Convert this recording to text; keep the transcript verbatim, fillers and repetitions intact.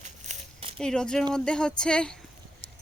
এই রোদ্রের মধ্যে হচ্ছে।